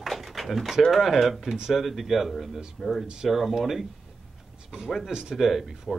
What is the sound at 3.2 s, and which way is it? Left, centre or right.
Speech, centre.